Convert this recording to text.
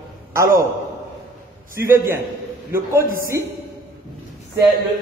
Alors, suivez bien. Le code ici, c'est le